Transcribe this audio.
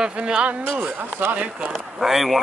I knew it. I saw that coming. I ain't want.